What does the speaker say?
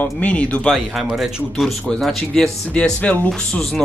Mini Dubai, hajmo reći, u Turskoj, znači gdje je sve luksuzno.